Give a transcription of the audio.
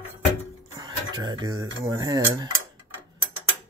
I try to do this in one hand.